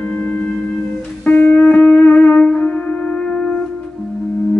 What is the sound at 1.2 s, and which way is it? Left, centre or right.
Music, left.